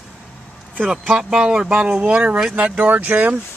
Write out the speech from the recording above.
Fit a pop bottle or bottle of water right in that door jamb.